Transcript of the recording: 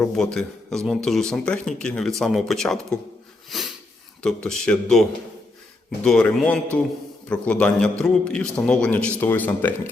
Роботи з монтажу сантехніки від самого початку, тобто ще до ремонту, прокладання труб і встановлення чистової сантехніки.